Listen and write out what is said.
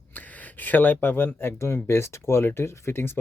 সেলাই পাবেন একদমই বেস্ট কোয়ালিটির, ফিটিংস।